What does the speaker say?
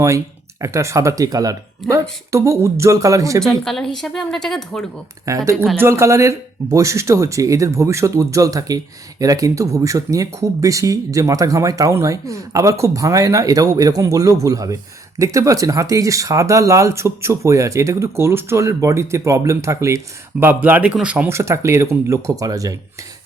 নয়, একটা সাদাটে কালার বা তবু উজ্জ্বল কালার হিসেবে, উজ্জ্বল কালার হিসাবে আমরা এটাকে ধরবো। হ্যাঁ, তো উজ্জ্বল কালারের বৈশিষ্ট্য হচ্ছে এদের ভবিষ্যৎ উজ্জ্বল থাকে। এরা কিন্তু ভবিষ্যৎ নিয়ে খুব বেশি যে মাথা ঘামায় তাও নয়, আবার খুব ভাঙায় না, এটাও এরকম বললেও ভুল হবে। দেখতে পাচ্ছেন হাতে এই যে সাদা লাল ছোপ ছোপ হয়ে আছে, এটা কিন্তু কোলেস্টেরলের বডিতে প্রবলেম থাকলে বা ব্লাডে কোনো সমস্যা থাকলে এরকম লক্ষ্য করা যায়।